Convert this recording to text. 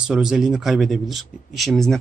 Özelliğini kaybedebilir. İşimiz ne